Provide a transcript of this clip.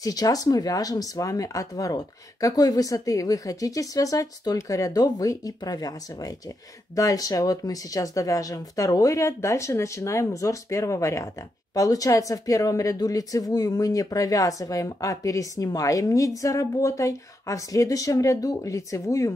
Сейчас мы вяжем с вами отворот. Какой высоты вы хотите связать, столько рядов вы и провязываете. Дальше вот мы сейчас довяжем второй ряд, дальше начинаем узор с первого ряда. Получается, в первом ряду лицевую мы не провязываем, а переснимаем нить за работой, а в следующем ряду лицевую.